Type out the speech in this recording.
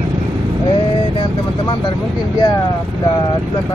Dengan teman-teman, dari mungkin dia sudah duluan.